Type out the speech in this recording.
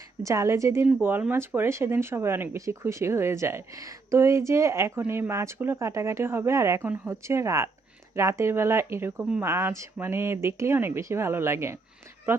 জালে যেদিন বোয়াল মাছ পড়ে সেদিন সবাই অনেক বেশি খুশি হয়ে যায়। তো এই যে এখন এই মাছগুলো কাটাকাটি হবে, আর এখন হচ্ছে রাত। রাতের বেলা এরকম মাছ মানে দেখলেই অনেক বেশি ভালো লাগে।